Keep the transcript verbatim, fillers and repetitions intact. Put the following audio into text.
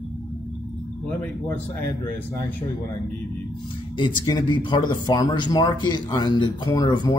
Let me, what's the address, and I can show you what I can give you. It's going to be part of the farmers market on the corner of Moore.